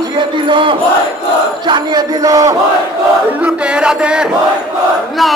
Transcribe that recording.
দিল, জানিয়ে দিল লুটেরাদের না।